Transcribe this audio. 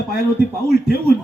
पायांवरती पाऊल ठेवून.